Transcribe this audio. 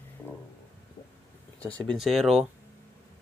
Sa 70.